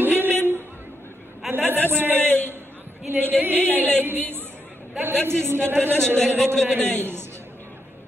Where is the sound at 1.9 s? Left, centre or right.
Right.